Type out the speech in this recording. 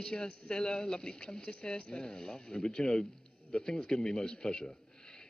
Scilla, lovely clematis here. So. Yeah, lovely. But, you know, the thing that's given me most pleasure